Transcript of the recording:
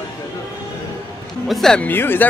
What's that, mute? Is that